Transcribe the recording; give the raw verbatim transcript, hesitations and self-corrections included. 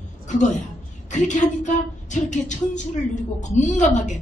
그거야. 그렇게 하니까 저렇게 천수를 누리고 건강하게.